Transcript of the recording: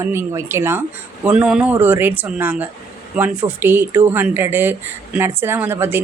நீங்கள் வைக்கலாம். ஒன்று ஒன்று ஒரு ஒரு ரேட் சொன்னாங்க. 150, 200. நட்ஸ்லாம் வந்து பார்த்திங்கன்னா.